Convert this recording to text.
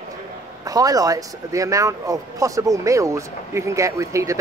Highlights the amount of possible meals you can get with Hida.